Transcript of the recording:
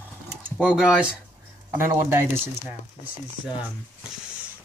Well guys, I don't know what day this is now. This is